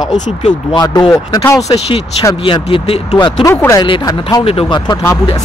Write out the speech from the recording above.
အုပ်စုပြုတ်သွားတော့2018ချန်ပီယံပြင်သစ်အတွက်သူတို့ကိုယ်တိုင်လည်းဒါ2000နှစ်တုန်းကထွက်ထားမှုတဲ့အ